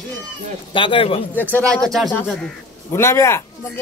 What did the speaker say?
का काय बा? 100 रायको 400 रुपया दी। गुना भ्या।